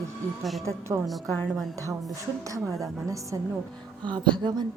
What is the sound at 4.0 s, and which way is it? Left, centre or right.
Music, right.